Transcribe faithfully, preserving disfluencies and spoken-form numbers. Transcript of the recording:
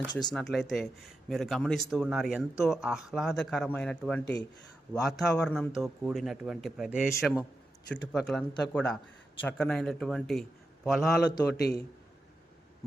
చూసినట్లయితే మీరు గమనిస్తూ ఉన్నారు, ఎంతో ఆహ్లాదకరమైనటువంటి వాతావరణంతో కూడినటువంటి ప్రదేశము. చుట్టుపక్కలంతా కూడా చక్కనైనటువంటి పొలాలతోటి.